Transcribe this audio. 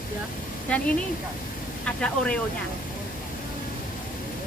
Ya. Dan ini ada Oreo-nya.